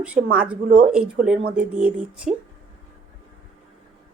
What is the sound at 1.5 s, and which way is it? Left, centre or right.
Speech, centre.